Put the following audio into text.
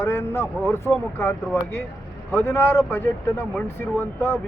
ಹೊರೆಯನ್ನು ಹೊರಿಸುವ ಮುಖಾಂತರವಾಗಿ 16 ಬಜೆಟನ್ನು ಮಂಡಿಸಿರುವಂಥ.